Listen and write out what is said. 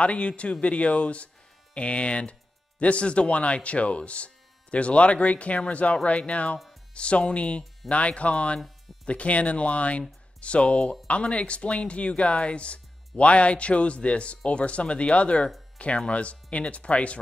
Of YouTube videos, and this is the one I chose. There's a lot of great cameras out right now, Sony, Nikon, the Canon line. So I'm going to explain to you guys why I chose this over some of the other cameras in its price range.